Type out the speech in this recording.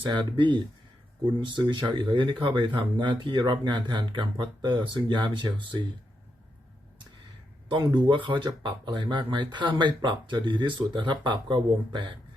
แซร์บี้กุนซือชาวอิตาเลียนที่เข้าไปทำหน้าที่รับงานแทนแกรมพอตเตอร์ ซึ่งย้ายไปเชลซี ต้องดูว่าเขาจะปรับอะไรมากไหม ถ้าไม่ปรับจะดีที่สุด แต่ถ้าปรับก็วงแตก